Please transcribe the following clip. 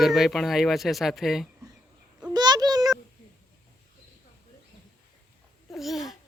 જીગરભાઈ પણ આવ્યા છે સાથે.